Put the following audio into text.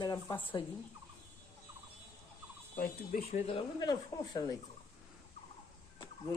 Madam 5-6 দিন, একটু বেশি হয়ে গেলাম ম্যাডাম, সমস্যা নেই তো।